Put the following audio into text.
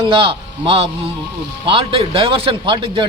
మా party diversion politics చేయడం.